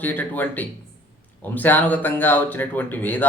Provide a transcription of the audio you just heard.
వచ్చేటటువంటి వంశానుగతంగా వచ్చినటువంటి వేద.